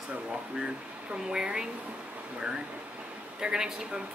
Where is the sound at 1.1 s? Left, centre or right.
Centre.